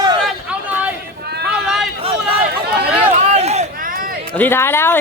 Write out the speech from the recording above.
เอาหน่อย เข้าเลยสู้เลยเขาหมดแล้ว นาทีท้ายแล้ว